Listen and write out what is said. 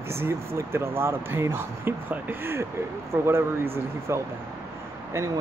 Because he inflicted a lot of pain on me, but for whatever reason, he felt bad. Anyway.